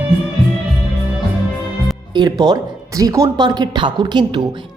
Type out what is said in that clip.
এরপর ত্রিকোণ পার্কের ঠাকুর কিন্তু